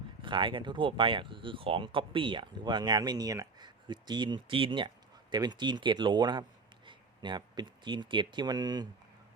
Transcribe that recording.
ขายกันทั่วๆไปอ่ะคือของก๊อปปี้อ่ะหรือว่างานไม่เนียนอ่ะคือจีนจีนเนี่ยแต่เป็นจีนเกรดโหลนะครับ เนี่ยครับเป็นจีนเกรดที่มัน